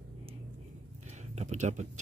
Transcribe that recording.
Udah pecah-pecah.